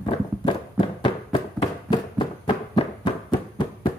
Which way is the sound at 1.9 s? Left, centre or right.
Left.